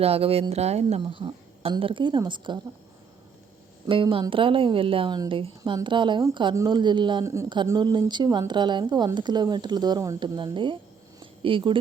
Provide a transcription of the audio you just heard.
రాఘవేంద్రాయ నమః. అందరికీ నమస్కారం. మేము మంత్రాలయం వెళ్ళామండి. మంత్రాలయం కర్నూలు జిల్లా, కర్నూలు నుంచి మంత్రాలయానికి 100 కిలోమీటర్ల దూరం ఉంటుందండి. ఈ గుడి.